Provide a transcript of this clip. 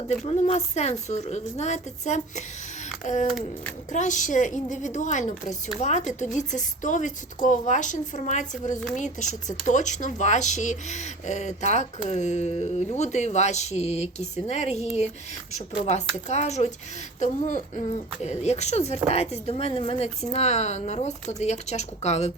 Бо нема сенсу. Знаєте, це краще індивідуально працювати, тоді це 100% ваша інформація, ви розумієте, що це точно ваші так, люди, ваші якісь енергії, що про вас це кажуть. Тому, якщо звертаєтесь до мене, в мене ціна на розклади як чашку кави.